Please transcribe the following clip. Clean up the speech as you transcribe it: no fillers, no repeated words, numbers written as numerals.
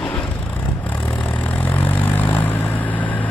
(no speech)